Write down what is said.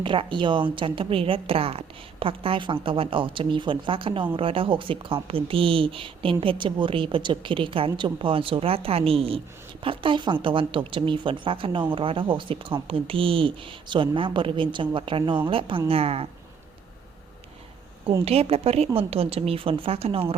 ระยอง จันทบุรีและตราด ภาคใต้ฝั่งตะวันออกจะมีฝนฟ้าคะนอง60%ของพื้นที่ เน้นเพชรบุรี ประจวบคีรีขันธ์ ชุมพร สุราษฎร์ธานี ภาคใต้ฝั่งตะวันตกจะมีฝนฟ้าคะนอง60%ของพื้นที่ ส่วนมากบริเวณจังหวัดระนองและพังงา กรุงเทพและปริมณฑลจะมีฝนฟ้าคะนอง